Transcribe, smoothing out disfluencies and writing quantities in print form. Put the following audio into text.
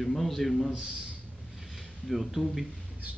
Irmãos e irmãs do YouTube,